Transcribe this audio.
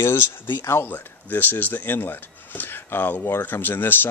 Is the outlet. This is the inlet. The water comes in this side.